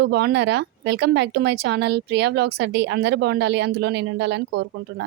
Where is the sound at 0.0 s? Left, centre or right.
Right.